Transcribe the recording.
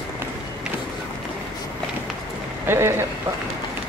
Ayo, ayo, ayo, Pak.